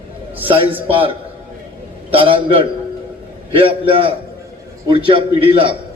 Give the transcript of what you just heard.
Science park, तारांगण हे आपल्या पुढच्या पिढीला.